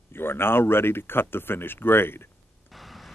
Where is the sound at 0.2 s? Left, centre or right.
Left.